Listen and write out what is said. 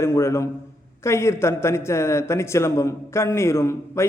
பெருங்குழலும் கையிற் தனிச்சிலம்பும் கண்ணீரும்.